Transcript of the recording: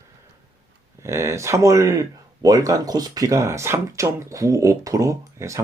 3월 월간 코스피가 3.95%